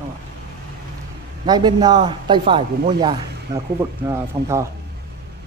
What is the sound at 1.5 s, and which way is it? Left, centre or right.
Speech, centre.